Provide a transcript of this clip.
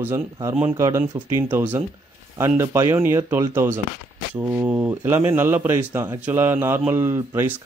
Harman Kardon 15,000 and Pioneer 12,000. So எல்லாமே நல்ல price தான். ஆக்சுவலாக நார்மல் ப்ரைஸ்.